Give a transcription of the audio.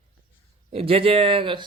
જે જે.